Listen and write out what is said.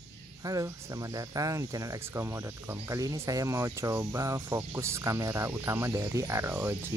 Halo, selamat datang di channel xkomo.com. Kali ini saya mau coba fokus kamera utama dari ROG.